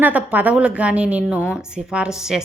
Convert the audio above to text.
ఉన్నత పదవులకు కానీ నిన్ను సిఫారసు చేస్తాయి.